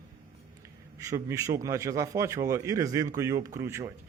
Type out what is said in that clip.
Щоб мішок наче зафачувало, і резинкою обкручувати.